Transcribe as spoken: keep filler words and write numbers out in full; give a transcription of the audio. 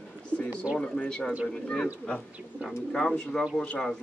سی سال می‌شه از این خیل کم کم شده باشه از.